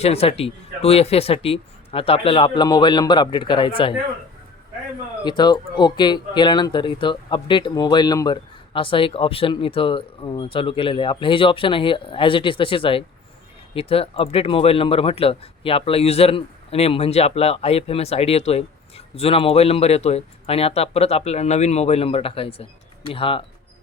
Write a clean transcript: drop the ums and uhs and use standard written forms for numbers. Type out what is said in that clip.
साठी 2FAसाठी आता आपल्याला आपला mobile number update करायचा आहे. इथं ओके केल्यानंतर इथं update mobile number असा एक ऑप्शन इथं चालू केलेलं आहे. आपलं हे जे ऑप्शन आहे, हे as it is तसेच आहे. इथं update mobile number म्हटलं की आपला युजर नेम म्हणजे आपला IFMS ID येतो आहे, जुना मोबाईल नंबर येतो आहे आणि आता परत आपल्याला नवीन मोबाईल नंबर टाकायचा आहे. मी हा.